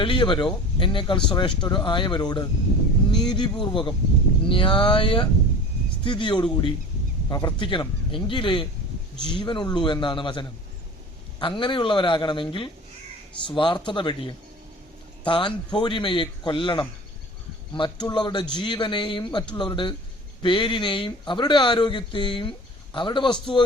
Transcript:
എളിയവരോ എന്നേക്കാൾ ശ്രേഷ്ഠരോ ആയവരോട് നീതിപൂർവകം ന്യായ സ്ഥിതിയോടുകൂടി പ്രവർത്തിക്കണം, എങ്കിലേ ജീവനുള്ളൂ എന്നാണ് വചനം. അങ്ങനെയുള്ളവരാകണമെങ്കിൽ സ്വാർത്ഥത വെടിയണം, താൻ പോരിമയെ കൊല്ലണം, മറ്റുള്ളവരുടെ ജീവനെയും മറ്റുള്ളവരുടെ പേരിനെയും അവരുടെ ആരോഗ്യത്തെയും അവരുടെ വസ്തു.